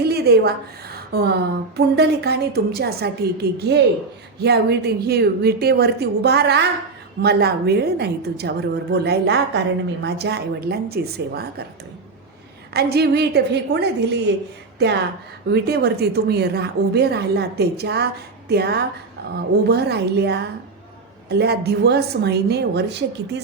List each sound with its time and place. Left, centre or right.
0.0 s a woman's voice: right
12.7 s a woman's voice: right
15.5 s a woman's voice: right